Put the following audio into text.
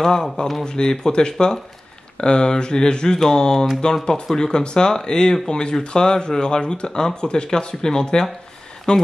Rares, pardon, je les protège pas. Je les laisse juste dans le portfolio comme ça. Et pour mes ultras, je rajoute un protège-carte supplémentaire. Donc